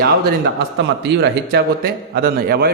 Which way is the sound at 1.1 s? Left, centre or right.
Right.